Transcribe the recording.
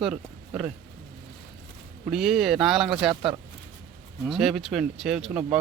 ఇప్పుడు ఇవి నాగలంకలు చేస్తారు, చేపించుకోండి. చేపించుకున్న.